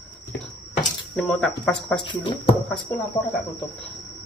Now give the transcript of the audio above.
Ini mau tak kupas-kupas dulu, kulkasku lapor tak tutup.